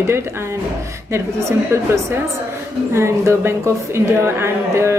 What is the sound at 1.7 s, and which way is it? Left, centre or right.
Speech, right.